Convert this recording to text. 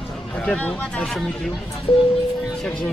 Tempo, nice to meet you.